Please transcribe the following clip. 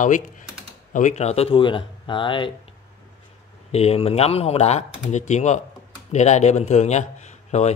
AUX rồi tối thui rồi nè. Đấy. Thì mình ngắm nó không đã, mình sẽ chuyển qua để đây để bình thường nha. Rồi.